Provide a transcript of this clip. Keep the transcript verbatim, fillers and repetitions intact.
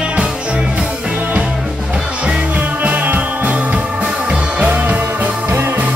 Shoes and she went down.